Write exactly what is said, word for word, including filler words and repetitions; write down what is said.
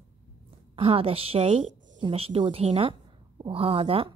هذا الشيء المشدود هنا وهذا.